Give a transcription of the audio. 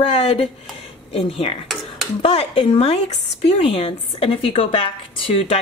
Red in here. But in my experience, and if you go back to